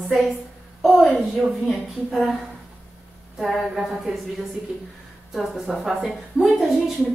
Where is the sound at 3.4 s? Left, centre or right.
Centre.